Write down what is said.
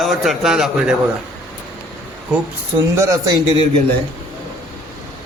चढताना दाखवते बघा, खूप सुंदर असं इंटेरियर केलं आहे.